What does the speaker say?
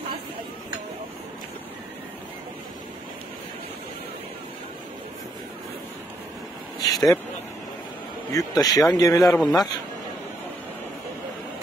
İşte hep yük taşıyan gemiler bunlar.